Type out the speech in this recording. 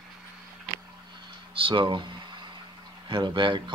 So, had a bad